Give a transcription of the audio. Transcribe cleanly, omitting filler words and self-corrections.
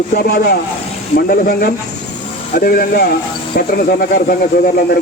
ముస్తాబాద మండల సంఘం, అదేవిధంగా పట్టణ సన్నకార సంఘ సోదరులందరూ.